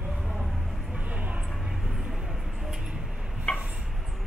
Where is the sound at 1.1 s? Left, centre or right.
Right.